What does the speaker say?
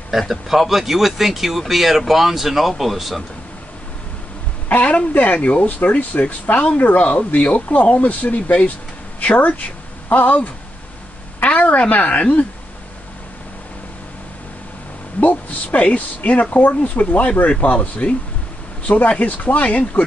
At the public? You would think he would be at a Barnes & Noble or something. Adam Daniels, 36, founder of the Oklahoma City-based Church of Ahriman, booked space in accordance with library policy so that his client could